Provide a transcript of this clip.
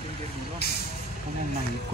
Kau memang.